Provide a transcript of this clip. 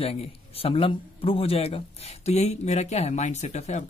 जाएंगे, समलंब प्रूव हो जाएगा। तो यही मेरा क्या है, माइंड सेटअप है। अब।